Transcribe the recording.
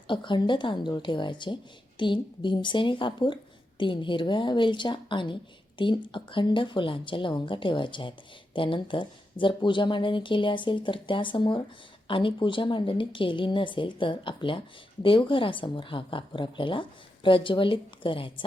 अखंड तांदूळ ठेवायचे, 3 भीमसेनी कापूर, 3 हिरव्या वेलच्या आणि 3 अखंड फुलांच्या लवंगा ठेवायच्या आहेत. त्यानंतर जर पूजा मांडणी केली असेल तर त्यासमोर आणि पूजा मांडणी केली नसेल तर आपल्या देवघरासमोर हा कापूर आपल्याला प्रज्वलित करायचा.